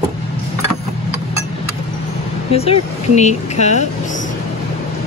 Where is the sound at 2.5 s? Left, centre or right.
Centre.